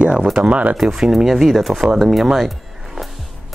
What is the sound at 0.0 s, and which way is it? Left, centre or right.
Speech, right.